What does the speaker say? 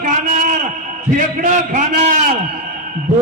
खाणार, खेकडं खाणार.